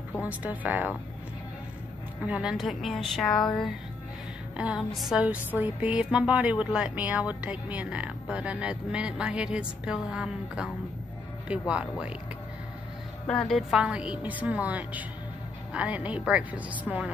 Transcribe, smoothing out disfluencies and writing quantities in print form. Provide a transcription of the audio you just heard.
Pulling stuff out. And I done took me a shower. And I'm so sleepy. If my body would let me, I would take me a nap. But I know the minute my head hits the pillow, I'm gonna be wide awake. But I did finally eat me some lunch. I didn't eat breakfast this morning.